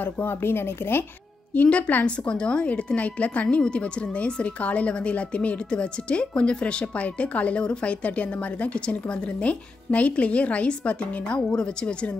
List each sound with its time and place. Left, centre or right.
0.0 s speech: left
1.5 s a woman's voice: left
2.0 s a woman's voice: centre
9.4 s a woman's voice: left